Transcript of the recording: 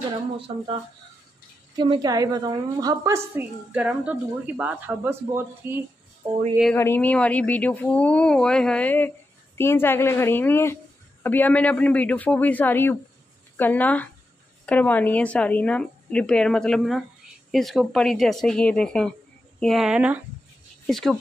गर्म मौसम था कि मैं क्या ही बताऊँ, हबस थी, गर्म तो दूर की बात, हबस बहुत थी। और ये खड़ी हुई हमारी ब्यूटीफुल, ओए है 3 साइकिलें खड़ी हुई हैं। अभी यार मैंने अपनी ब्यूटीफुल भी सारी करना करवानी है सारी ना रिपेयर, मतलब ना इसके ऊपर ही जैसे ये देखें ये है ना इसके।